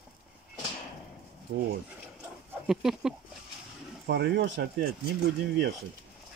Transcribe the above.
Вот. Порвешь опять, не будем вешать.